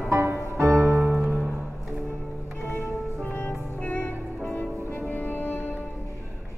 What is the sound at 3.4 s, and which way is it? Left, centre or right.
Music, left.